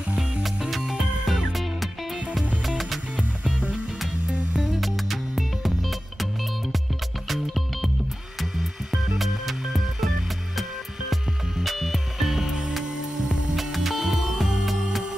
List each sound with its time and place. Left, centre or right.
0.7 s music: centre
3.2 s music: right
4.3 s music: centre
7.2 s music: centre